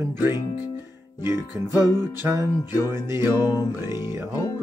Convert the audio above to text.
Drink. You can vote and join the army. A whole